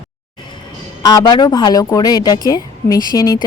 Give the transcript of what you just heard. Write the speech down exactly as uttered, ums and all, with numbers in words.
আবারও ভালো করে এটাকে মিশিয়ে নিতে।